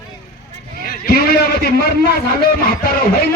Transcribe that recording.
किवळ्यामध्ये मरणा झालं, म्हातारं व्हायना.